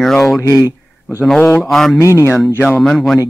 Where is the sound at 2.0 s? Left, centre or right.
Left.